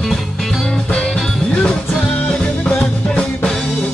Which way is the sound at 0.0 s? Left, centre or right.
Centre.